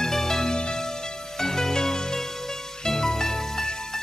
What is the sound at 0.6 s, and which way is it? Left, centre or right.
Music, left.